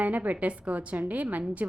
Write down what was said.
అయినా పెట్టేసుకోవచ్చండి. మంచి.